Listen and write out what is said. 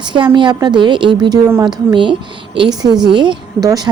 আজকে আমি আপনাদের এই ভিডিওর মাধ্যমে এই সেজে 10।